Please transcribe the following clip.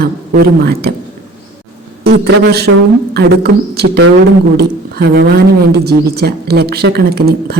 ഒരു മാറ്റം. ഇത്ര വർഷവും അടുക്കും ചിട്ടയോടും കൂടി ഭഗവാന് വേണ്ടി ജീവിച്ച ലക്ഷക്കണക്കിന്.